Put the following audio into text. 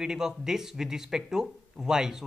Of this with respect to y. So